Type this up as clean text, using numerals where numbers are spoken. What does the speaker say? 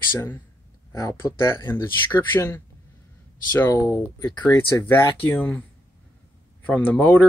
I'll put that in the description. So it creates a vacuum from the motor.